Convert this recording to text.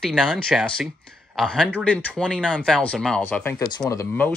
Chassis, 129,000 miles. I think that's one of the most